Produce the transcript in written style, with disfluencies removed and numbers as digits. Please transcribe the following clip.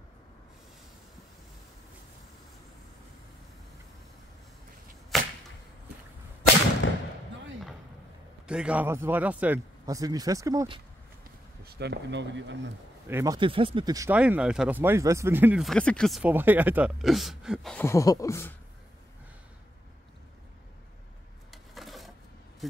Nein! Digga, was war das denn? Hast du den nicht festgemacht? Das stand genau wie die anderen. Ey, mach den fest mit den Steinen, Alter. Das meine ich, weißt du, wenn du in die Fresse kriegst, vorbei, Alter.